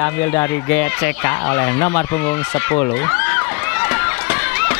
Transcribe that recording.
Ambil dari GCK oleh nomor punggung 10.